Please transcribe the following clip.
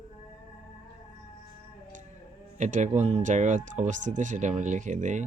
এটা কোন জায়গায় অবস্থিত সেটা আমরা লিখে দেই।